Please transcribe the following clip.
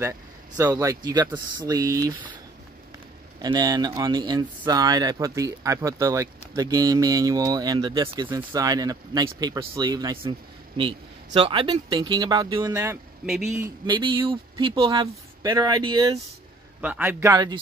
That. So, like, you got the sleeve, and then on the inside, I put the game manual, and the disc is inside in a nice paper sleeve, nice and neat. So I've been thinking about doing that. Maybe you people have better ideas, but I've got to do